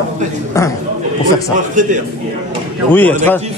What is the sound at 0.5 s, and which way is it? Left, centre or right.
Speech, centre.